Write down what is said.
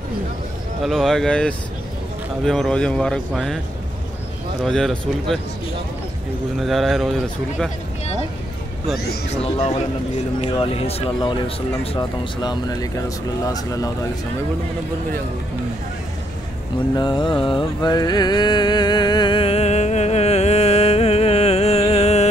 Hello hi guys, अभी हम रोज़े मुबारक पर आए हैं, रोज़े रसूल पे। ये कुछ नज़ारा है रोज़े रसूल का। सल्लल्लाहु अलैहि वसल्लम सल्लल्लाहु अलैहि वसल्लम सलाम अलैका रसूलुल्लाह सल्लल्लाहु अलैहि वसल्लम। मुनव्वर मेरे मुनव्वर।